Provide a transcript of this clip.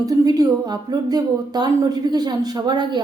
নতুন video upload দেব তার notification সবার আগে।